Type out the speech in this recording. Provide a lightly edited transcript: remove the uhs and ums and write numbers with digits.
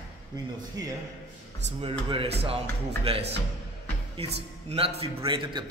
Windows here, it's very, very soundproof, guys. It's not vibrated at